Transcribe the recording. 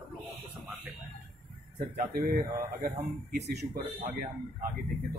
लोगों को सम्मान दे पाएंगे। सर, जाते हुए अगर हम इस इशू पर आगे देखें तो।